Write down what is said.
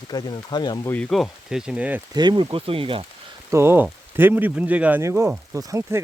아직까지는 삼이 안 보이고 대신에 대물 꽃송이가 또 대물이 문제가 아니고 또 상태.